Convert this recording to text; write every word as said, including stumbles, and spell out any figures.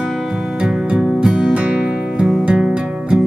(no speech)